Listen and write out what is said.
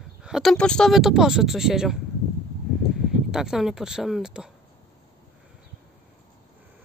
A ten pocztowy to poszedł, co siedział. I tak nam niepotrzebny to.